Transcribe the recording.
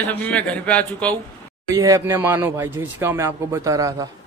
अभी मैं घर पे आ चुका हूँ। ये है अपने मानो भाई जो इसका मैं आपको बता रहा था।